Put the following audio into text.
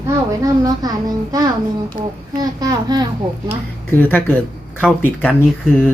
เข้าไว้นำเนาะค่ะ19165956เนาะ คือถ้าเกิดเข้าติดกันนี่คือ